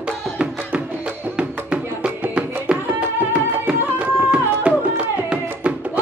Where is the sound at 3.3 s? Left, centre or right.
Right.